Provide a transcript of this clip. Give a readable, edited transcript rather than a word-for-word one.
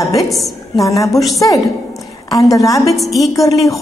Rabbits, Nanabush said, and the rabbits eagerly